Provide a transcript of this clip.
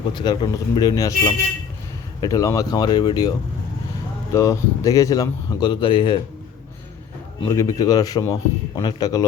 থেকে একটা নতুন ভিডিও নিয়ে আসলাম। এটা হলো আমার খামারের ভিডিও। তো দেখিয়েছিলাম গত তারিখে মুরগি বিক্রি করার সময় অনেক টাকা।